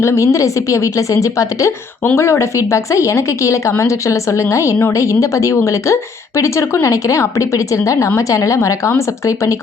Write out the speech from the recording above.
இந்த ரெசிபியை வீட்டில் செஞ்சு பார்த்துட்டு உங்களோட ஃபீட்பேக்ஸை எனக்கு கீழே கமெண்ட் செக்ஷனில் சொல்லுங்கள். என்னோட இந்த பதிவு உங்களுக்கு பிடிச்சிருக்கும்னு நினைக்கிறேன். அப்படி பிடிச்சிருந்தா நம்ம சேனலை மறக்காமல் சப்ஸ்கிரைப் பண்ணி.